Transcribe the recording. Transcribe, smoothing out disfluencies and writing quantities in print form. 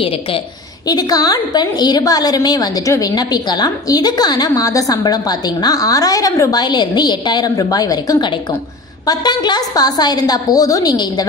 இருக்கு. இதுக்கு ஆண் பெண் இருபாலருமே வந்துட்டு விண்ணப்பிக்கலாம். இதுக்கான மாத சம்பளம் பார்த்தீங்கன்னா 6000 ரூபாயிலிருந்து 8000 ரூபாய் வரைக்கும் கிடைக்கும். 10ஆம் கிளாஸ் பாஸ் ஆயிருந்தா போதும், நீங்க இந்த